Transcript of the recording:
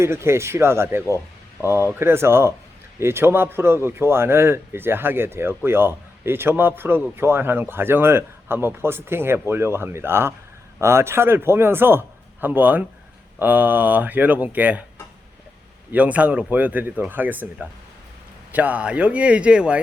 이렇게 실화가 되고 그래서 이 점화 플러그 교환을 이제 하게 되었고요. 이 점화 플러그 교환하는 과정을 한번 포스팅해 보려고 합니다. 차를 보면서 한번 여러분께 영상으로 보여드리도록 하겠습니다. 자, 여기에 이제 와.